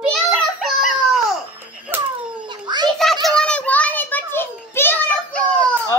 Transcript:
Beautiful! She's not the one I wanted, but she's beautiful!